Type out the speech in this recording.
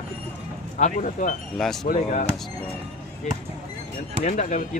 Aku na tu ah. Last ball, last ball. Nyanda kami.